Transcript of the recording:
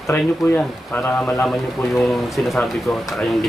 Try nyo po yan para malaman nyo po yung sinasabi ko at saka yung